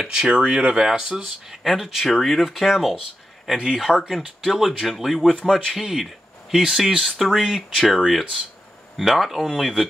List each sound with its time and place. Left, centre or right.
0.0 s speech: centre
3.4 s speech: centre
7.1 s speech: centre
7.3 s speech: centre